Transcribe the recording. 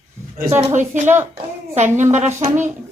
Sir হয়েছিল 4 নম্বর আসামি।